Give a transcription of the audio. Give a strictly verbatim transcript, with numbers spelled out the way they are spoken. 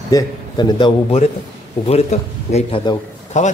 દે તને દઉં, ઊભો રહેતો, ઊભો રહેતો, ગઈઠા દઉં ખાવા.